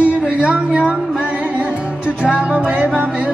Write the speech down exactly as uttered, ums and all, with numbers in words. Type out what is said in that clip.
A young, young man to drive away my misery.